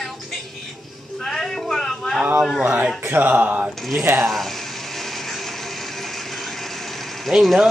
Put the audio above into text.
Oh my god, yeah. They know.